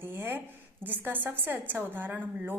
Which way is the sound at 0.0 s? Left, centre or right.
Right.